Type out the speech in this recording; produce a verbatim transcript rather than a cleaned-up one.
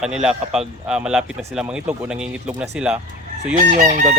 Kanila kapag ah, malapit na sila mangitlog o nangingitlog na sila. So yun yung